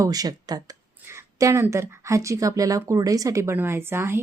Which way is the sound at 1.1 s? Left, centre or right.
Right.